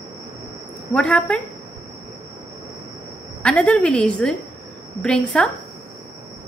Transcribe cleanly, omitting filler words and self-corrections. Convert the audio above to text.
What happened? Another villager brings a